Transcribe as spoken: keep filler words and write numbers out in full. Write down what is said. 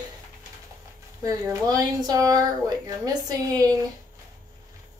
Where your lines are, what you're missing.